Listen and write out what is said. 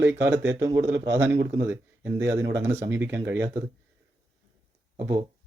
ഈ കാലത്ത് ഏറ്റവും കൂടുതൽ പ്രാധാന്യം കൊടുക്കുന്നത്. എന്തേ അതിനോട് അങ്ങനെ സമീപിക്കാൻ കഴിയാത്തത്? അപ്പോൾ